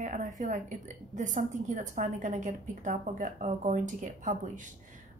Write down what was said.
And I feel like there's something here that's finally going to get picked up or going to get published.